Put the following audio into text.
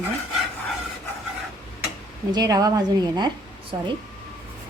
म्हणजे रवा भाजून घेणार, सॉरी.